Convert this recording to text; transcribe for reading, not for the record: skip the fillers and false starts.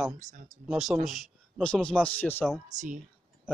Nós somos uma associação. Sim.